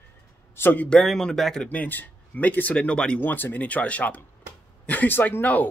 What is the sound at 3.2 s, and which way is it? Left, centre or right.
A man's voice, left.